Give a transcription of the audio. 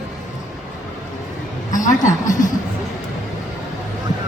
അങ്ങോട്ടാ.